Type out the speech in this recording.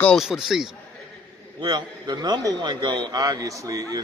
Goals for the season? Well, the number one goal, obviously, is